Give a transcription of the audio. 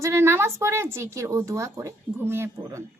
ফজরের নামাজ পড়ে জিকির ও দোয়া করে ঘুমিয়ে পড়ুন।